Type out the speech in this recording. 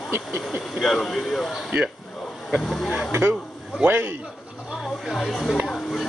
You got a video? Yeah. Cool. Wave.